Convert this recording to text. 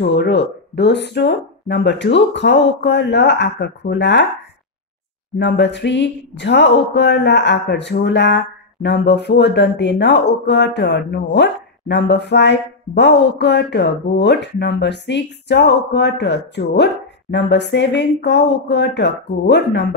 छोरो। दोस्रो नम्बर 2 ख ओकर ल आकार खोला। नम्बर 3 झ ओकर ला आकार झोला। नम्बर 4 दन्ते न ओकर ट नोट। नम्बर 5 ब ओकर ट बोट। नम्बर 6 च ओकर ट चोट। नम्बर 7 क ओकर ट कोट। नम्बर।